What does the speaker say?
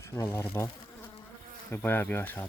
Şuralar bal ve bayağı bir aşağıda.